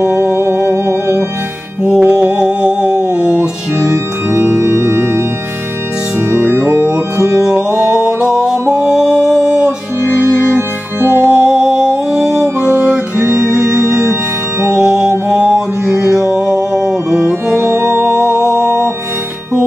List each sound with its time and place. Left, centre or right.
0.0 s music: right
0.7 s music: right
1.8 s mantra: centre
4.3 s organ: right
6.3 s music: right
6.6 s music: right
10.2 s organ: right
11.3 s music: centre
14.7 s mantra: centre
18.0 s music: centre